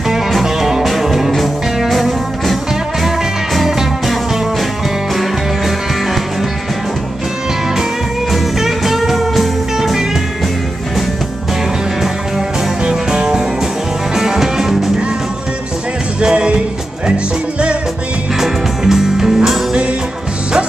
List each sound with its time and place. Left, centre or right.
0.1 s music: centre
3.5 s music: centre
8.3 s music: centre
12.8 s music: centre
16.2 s music: centre
18.4 s music: centre